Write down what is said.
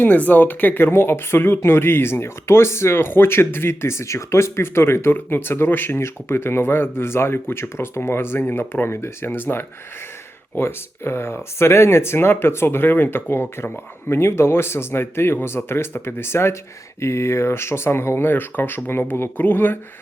Ціни за таке кермо абсолютно різні. Хтось хоче 2000, хтось півтори. Ну, це дорожче, ніж купити нове в заліку чи просто в магазині на промі десь, я не знаю. Ось, середня ціна 500 гривень такого керма. Мені вдалося знайти його за 350, і що саме головне, я шукав, щоб воно було кругле.